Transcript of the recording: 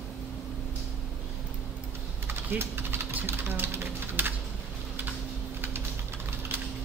Git checkout.